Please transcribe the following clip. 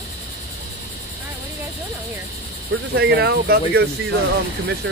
All right, what are you guys doing out here? We're just hanging out, about to go see the commissioner.